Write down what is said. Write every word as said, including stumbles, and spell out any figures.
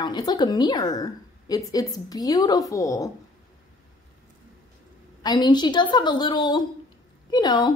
It's like a mirror. It's, it's beautiful. I mean, she does have a little, you know,